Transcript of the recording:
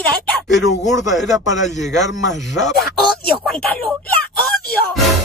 Esta. Pero gorda, era para llegar más rápido. La odio, Juan Carlos, la odio.